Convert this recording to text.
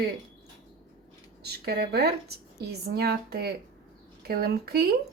Шкереберть і зняти килимки.